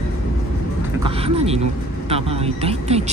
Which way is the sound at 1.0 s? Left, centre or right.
Centre.